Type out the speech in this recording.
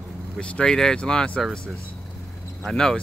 with Straight Edge Lawn Services. I know, it's